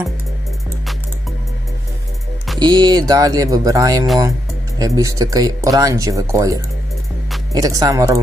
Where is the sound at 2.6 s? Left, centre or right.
Centre.